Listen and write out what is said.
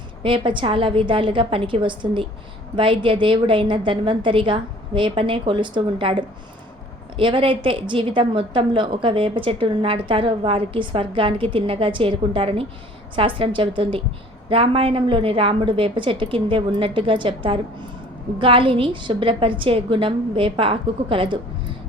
వేప చాలా విధాలుగా పనికి వస్తుంది. వైద్య దేవుడైన ధన్వంతరిగా వేపనే కొలుస్తూ ఉంటాడు. ఎవరైతే జీవితం మొత్తంలో ఒక వేప చెట్టును నాటుతారో వారికి స్వర్గానికి తిన్నగా చేరుకుంటారని శాస్త్రం చెబుతుంది. రామాయణంలోని రాముడు వేప చెట్టు కిందే ఉన్నట్టుగా చెప్తారు. గాలిని శుభ్రపరిచే గుణం వేప ఆకుకు కలదు.